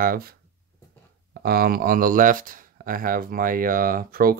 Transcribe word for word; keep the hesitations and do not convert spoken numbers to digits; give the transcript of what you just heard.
Have. Um, on the left, I have my uh, Pro.